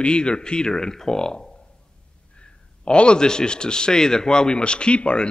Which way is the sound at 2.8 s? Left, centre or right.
Left.